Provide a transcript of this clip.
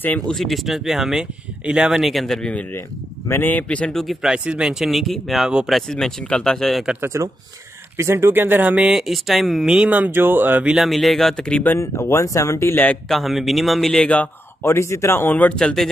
Same उसी distance पे हमें 11A के अंदर भी मिल रहे हैं। मैंने प्रीसिंक्ट 2 की प्राइसेस मेंशन नहीं की, मैं वो प्राइसेस मेंशन करता चलूँ। प्रीसिंक्ट 2 के अंदर हमें इस टाइम मिनिमम जो विला मिलेगा तकरीबन 170 लाख का हमें मिनिमम मिलेगा और इसी तरह ऑनवर्ड चलते।